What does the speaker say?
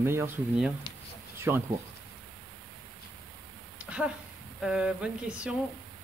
Meilleur souvenir sur un court? Ah, bonne question.